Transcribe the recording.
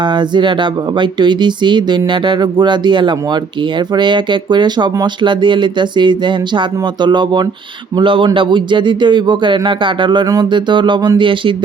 জিরাটা বাইটই দিছি, ধনিয়াটার গুঁড়া দিয়ে এলাম আর কি। এরপরে এক এক করে সব মশলা দিয়ে লিতাছি। দেখেন স্বাদ মতো লবণ, লবণটা বুঝা দিতে হইব, কেন না কাঁঠালের মধ্যে তো লবণ দিয়ে সিদ্ধ।